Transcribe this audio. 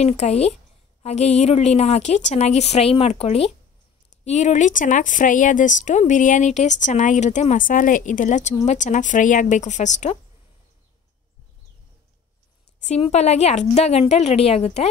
ಮೆಣಸಿನ್ಕಾಯಿ ಹಾಗೆ ಈರುಳ್ಳಿನ ಹಾಕಿ ಚೆನ್ನಾಗಿ ಫ್ರೈ ಮಾಡ್ಕೊಳ್ಳಿ. ಈರುಳ್ಳಿ ಚೆನ್ನಾಗಿ ಫ್ರೈ ಆದಷ್ಟು ಬಿರಿಯಾನಿ ಟೇಸ್ಟ್ ಚೆನ್ನಾಗಿರುತ್ತೆ. ಮಸಾಲೆ ಇದೆಲ್ಲ ತುಂಬ ಚೆನ್ನಾಗಿ ಫ್ರೈ ಆಗಬೇಕು ಫಸ್ಟು. ಸಿಂಪಲಾಗಿ ಅರ್ಧ ಗಂಟೆಲಿ ರೆಡಿ ಆಗುತ್ತೆ.